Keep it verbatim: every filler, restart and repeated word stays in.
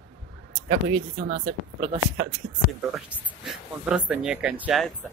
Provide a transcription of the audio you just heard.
Как вы видите, у нас продолжает идти дождь. Он просто не кончается.